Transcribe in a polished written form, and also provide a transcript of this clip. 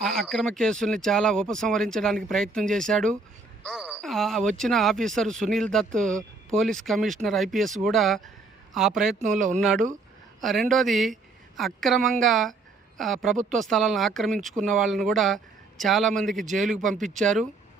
అక్రమ కేసుల్ని చాలా ఉపసంహరించడానికి ప్రయత్నం చేశాడు. వచ్చిన officer Sunil Dutt police commissioner IPS కూడా ఆ ప్రయత్నంలో ఉన్నాడు. రెండోది, అక్రమంగా ప్రభుత్వ స్థలాలను ఆక్రమించుకున్న వాళ్ళని కూడా చాలామందికి జైలుకు పంపించారు.